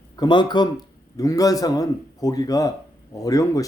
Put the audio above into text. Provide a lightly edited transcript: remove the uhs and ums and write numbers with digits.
그만큼 눈관상은 보기가 어려운 것입니다.